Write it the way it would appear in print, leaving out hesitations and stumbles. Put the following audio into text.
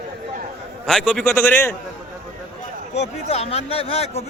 ভাই, কপি কত করে? কপি তো আমার নাই ভাই, কপি।